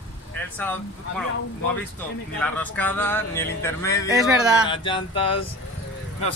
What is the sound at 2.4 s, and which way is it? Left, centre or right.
Speech, centre.